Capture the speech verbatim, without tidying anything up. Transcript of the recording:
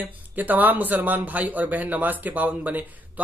कि तमाम मुसलमान भाई और बहन नमाज के पाबंद बने। तो।